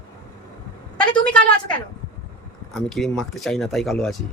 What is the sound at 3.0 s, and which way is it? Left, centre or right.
Speech, centre.